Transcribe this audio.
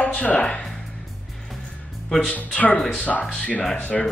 Which totally sucks, you know, so.